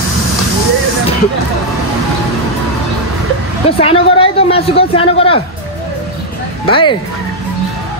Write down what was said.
त्यो सानो गर है, त्यो मासुको सानो गर भाइ।